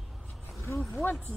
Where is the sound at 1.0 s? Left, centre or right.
Left.